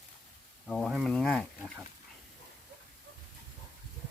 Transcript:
เอาให้มันง่ายนะครับ